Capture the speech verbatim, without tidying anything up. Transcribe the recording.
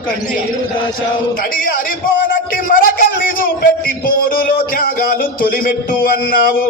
కన్నీరు దాచావు. తడి అరిపోనట్టి మరకల్ని చూపెట్టి పోరులో త్యాగాలు తొలిమెట్టు అన్నావు.